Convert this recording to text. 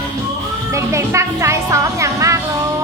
เด็กๆตั้งใจซ้อมอย่างมากเล